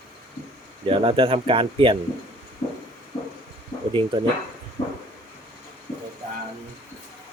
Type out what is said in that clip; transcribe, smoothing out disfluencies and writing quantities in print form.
เดี๋ยวเราจะทำการเปลี่ยน O-ring ตัวนี้ โดยการ